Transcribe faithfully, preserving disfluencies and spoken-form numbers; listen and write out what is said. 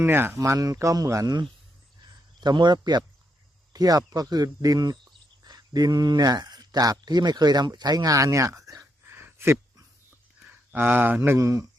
เนี่ยมันก็เหมือน สมมติว่าเปรียบ เทียบก็คือดิน ดินเนี่ยจากที่ไม่เคยทำใช้งานเนี่ย สิบ อ่าหนึ่ง